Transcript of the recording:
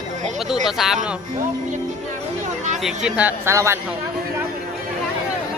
6 ປະຕູຕໍ່ 3 ເນາະ ສີກທີມສາລະວັນເຮົາ.